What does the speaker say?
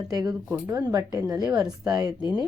ತೆಗೆದುಕೊಂಡು ಒಂದು ಬಟ್ಟೆನಲ್ಲಿ ಒರೆಸ್ತಾ ಇದ್ದೀನಿ.